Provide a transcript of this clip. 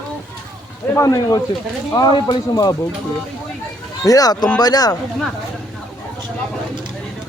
Paano yung kotse? Ah, yung pala sumabog, kuya. Yun na, tumba na.